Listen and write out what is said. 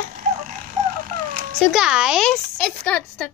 So guys, It's got stuck.